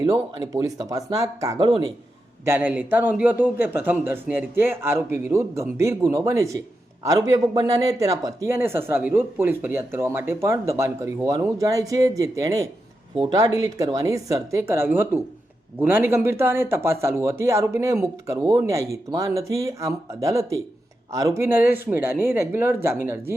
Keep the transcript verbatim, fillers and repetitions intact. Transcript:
દલીલો અને પોલીસ તપાસના કાગળોને ધ્યાને લેતા નોંધ્યું હતું કે પ્રથમ દર્શનીય રીતે આરોપી વિરુદ્ધ ગંભીર ગુનો બને છે. આરોપીએ ભોગ બનનારને તેના પતિ અને સસરા વિરુદ્ધ પોલીસ ફરિયાદ કરવા માટે પણ દબાણ કર્યું હોવાનું જણાય છે, જે તેણે ફોટા ડિલીટ કરવાની શરતે કરાવ્યું હતું. ગુનાની ગંભીરતા અને તપાસ ચાલુ હતી, આરોપીને મુક્ત કરવો ન્યાયહિતમાં નથી. આમ અદાલતે આરોપી નરેશ મેડાની રેગ્યુલર જામીન અરજી.